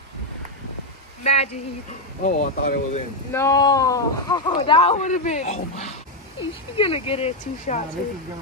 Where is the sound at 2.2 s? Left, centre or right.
Left.